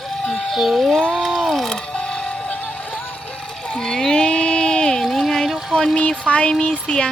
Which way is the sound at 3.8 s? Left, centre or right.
Centre.